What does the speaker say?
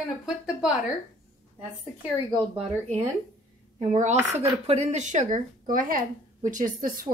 Going to put the butter, that's the Kerrygold butter, in, and we're also going to put in the sugar, go ahead, which is the swirl.